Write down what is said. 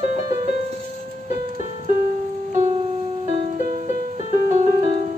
(no speech)